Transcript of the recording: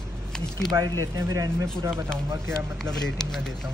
इसकी बाइट लेते हैं, फिर एंड में पूरा बताऊंगा क्या मतलब रेटिंग मैं देता हूँ।